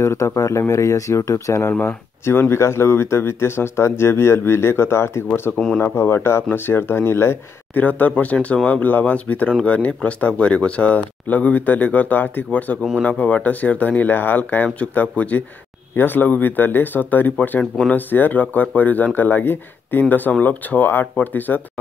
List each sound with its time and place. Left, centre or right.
0.0 s speech: left
1.7 s speech: left
2.2 s speech: left
7.7 s speech: left
17.6 s speech: centre
17.9 s speech: left